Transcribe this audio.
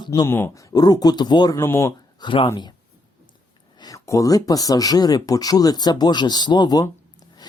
Рукотворному храмі. Коли пасажири почули це Боже Слово,